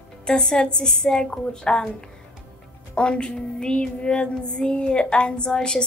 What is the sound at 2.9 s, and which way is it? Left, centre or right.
Speech, centre.